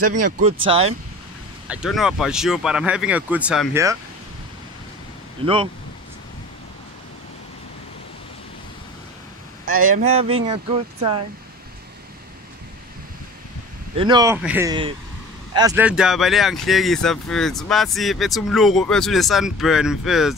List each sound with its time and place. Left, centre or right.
0.7 s speech: centre
1.7 s speech: centre
5.4 s speech: centre
9.7 s speech: right
9.9 s speech: centre
13.9 s speech: centre